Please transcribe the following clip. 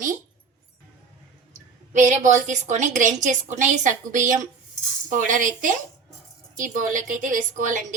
వేరే బౌల్ తీసుకొని గ్రైండ్ చేసుకున్న ఈ సగ్గుబియ్యం పౌడర్ అయితే ఈ బౌల్లోకి అయితే వేసుకోవాలండి.